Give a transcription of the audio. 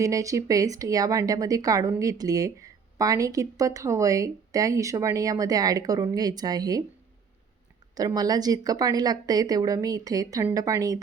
पुदिन्याची पेस्ट या भांड्यामध्ये काढून घेतली आहे. पाणी कितपत हवं आहे त्या हिशोबाने यामध्ये ॲड करून घ्यायचं आहे. तर मला जितकं पाणी लागतं आहे तेवढं मी इथे थंड पाणी.